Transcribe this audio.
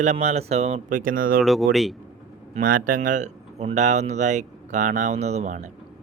വെറ്റിലമാല സമർപ്പിക്കുന്നതോടുകൂടി മാറ്റങ്ങൾ ഉണ്ടാവുന്നതായി കാണാവുന്നതുമാണ്.